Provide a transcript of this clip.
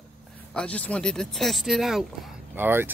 I just wanted to test it out. All right.